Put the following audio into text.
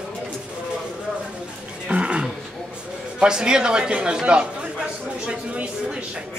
Последовательность, да. Не только слушать, но и слышать.